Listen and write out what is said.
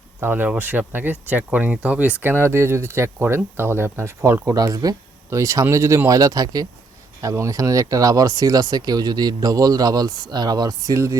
তাহলে অবশ্যই আপনাকে চেক করে নিতে হবে। স্ক্যানার দিয়ে যদি চেক করেন তাহলে আপনার ফল্ট কোড আসবে। তো এই সামনে যদি ময়লা থাকে এবং এখানে যে একটা রাবার সিল আছে, কেউ যদি double rubber seal দিয়ে।